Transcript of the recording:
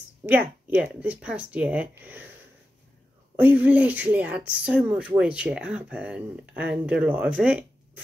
Yeah, this past year, we've literally had so much weird shit happen, and a lot of it